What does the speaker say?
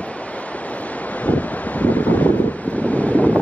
(no speech)